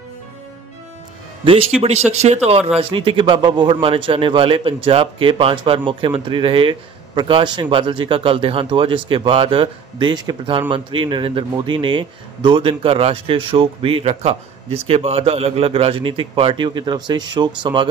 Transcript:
देश की बड़ी शख्सियत और राजनीति के बाबा बोहड़ माने जाने वाले पंजाब के 5 बार मुख्यमंत्री रहे प्रकाश सिंह बादल जी का कल देहांत हुआ, जिसके बाद देश के प्रधानमंत्री नरेंद्र मोदी ने 2 दिन का राष्ट्रीय शोक भी रखा, जिसके बाद अलग अलग राजनीतिक पार्टियों की तरफ से शोक समागम।